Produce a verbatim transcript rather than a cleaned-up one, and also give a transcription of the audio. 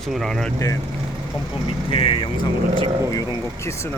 을 안 할 땐 범퍼 밑에 영상으로 찍고 요런 거 키스.